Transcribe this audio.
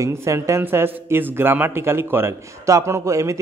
Sentences is grammatically correct. ତ ଆପଣଙ୍କୁ ଏମିତି।